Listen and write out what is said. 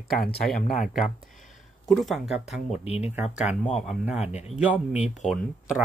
การใช้อำนาจครับ คุณผู้ฟังครับทั้งหมดนี้นะครับการมอบอำนาจเนี่ยย่อมมีผลตรา